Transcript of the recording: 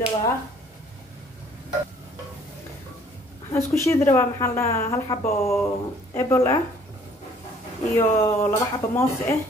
Rabaa, waxaan isku shiidi rabaa, maxaa la dhahaa, hal xabo oo apple ah iyo laba xabo moos ah.